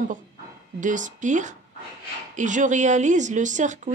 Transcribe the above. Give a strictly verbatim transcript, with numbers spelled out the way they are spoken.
De spires et je réalise le circuit.